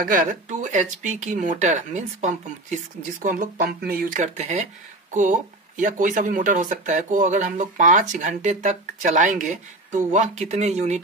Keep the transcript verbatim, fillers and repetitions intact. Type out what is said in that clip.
अगर to H P की motor means pump जिस, जिसको हम लोग पंप में यूज करते हैं को, या कोई सा भी मोटर हो सकता है, को अगर हम लोग पाँच घंटे तक चलाएंगे तो वह कितने यूनिट।